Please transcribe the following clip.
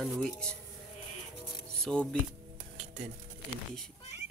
Weeks. So big kitten and his.